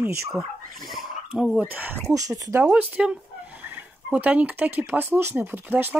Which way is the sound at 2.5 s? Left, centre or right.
Centre.